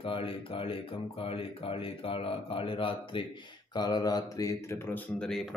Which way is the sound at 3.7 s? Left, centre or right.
Left.